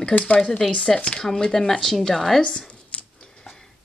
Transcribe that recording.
Because both of these sets come with the matching dies.